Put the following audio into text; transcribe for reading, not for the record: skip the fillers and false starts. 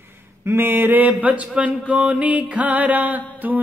मेरे बचपन को निखारा तू।